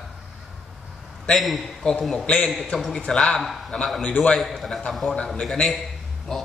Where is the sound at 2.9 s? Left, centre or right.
Centre.